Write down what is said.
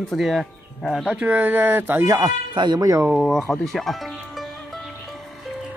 这里，到处找一下啊，看有没有好东西啊。